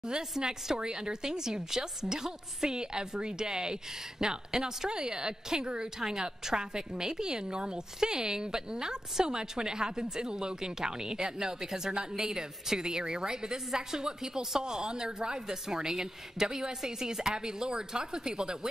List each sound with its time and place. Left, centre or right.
0.4 s a woman's voice: right